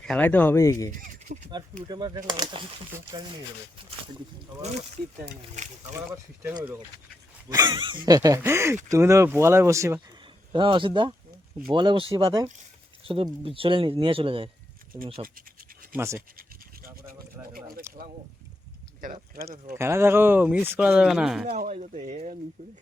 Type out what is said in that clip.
খেলাই তো হবে এগিয়ে। আর দুটো মাছ দেখলাম আমার কাছে ছোট টানে নিয়ে যাবে। আমার আবার সিস্টেমে ওই রকম। তুমি তো বলে বসি, হ্যাঁ অসুবিধা, বলে বসি বাদে শুধু চলে নিয়ে চলে যায় একদম সব মাছে। খেলা দেখো, মিস করা যাবে না।